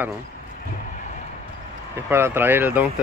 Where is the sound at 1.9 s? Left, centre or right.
Centre.